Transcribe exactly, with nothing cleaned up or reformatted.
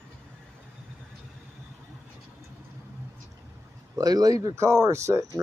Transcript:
They leave the car sitting.